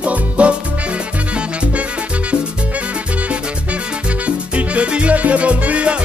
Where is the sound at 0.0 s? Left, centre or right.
Right.